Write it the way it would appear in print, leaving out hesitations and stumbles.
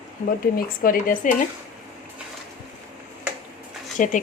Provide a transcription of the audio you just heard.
બધું મિક્સ કરી દેશે એને, જેથી.